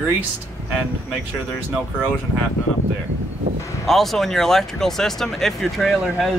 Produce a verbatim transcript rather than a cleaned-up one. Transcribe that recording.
Greased and make sure there's no corrosion happening up there. Also in your electrical system, if your trailer has